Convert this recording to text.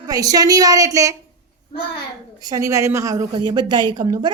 ભાઈ, શનિવાર એટલે શનિવારે મહાવરો કરીએ બધા એકમનો, બરાબર?